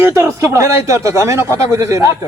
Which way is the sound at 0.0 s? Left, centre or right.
Right.